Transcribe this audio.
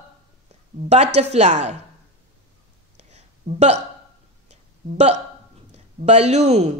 Butterfly. B, B, balloon.